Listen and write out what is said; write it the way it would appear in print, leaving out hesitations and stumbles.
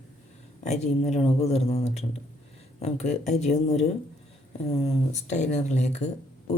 അരിയും നല്ലോണം കുതിർന്ന് വന്നിട്ടുണ്ട്. നമുക്ക് അരി ഒന്നൊരു സ്റ്റൈനറിലേക്ക്.